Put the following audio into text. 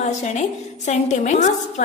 ಸಂಭಾಷಣೆ, ಸೆಂಟಿಮೆಂಟ್.